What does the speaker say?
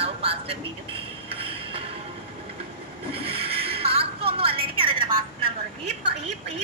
Pastor Binu. Pastor ഒന്നും അല്ല, എനിക്കറിയത്തില്ല പാസ്റ്റർ എന്ന് പറയും. ഈ ഈ ഈ.